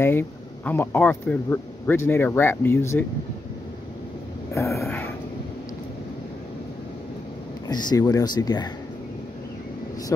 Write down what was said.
I'm an author, originator of rap music. Let's see what else he got. So.